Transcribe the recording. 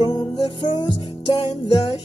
From the first time that.